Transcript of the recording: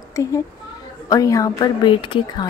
हैं और यहाँ पर बैठ के खा।